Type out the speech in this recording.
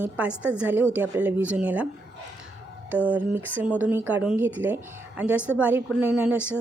5 तास झाले होते आपल्याला भिजून याला. तर मिक्सरमधूनही काढून घेतले आणि जास्त बारीक पण नाही आणि जास्त.